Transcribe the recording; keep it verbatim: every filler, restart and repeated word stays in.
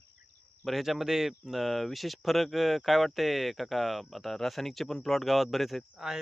बरं, ह्याच्यामध्ये अं, विशेष फरक अं, काय वाटतंय काका? आता रासायनिकचे पण प्लॉट गावात बरेच आहेत. आहे.